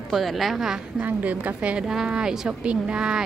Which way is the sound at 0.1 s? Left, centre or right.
Centre.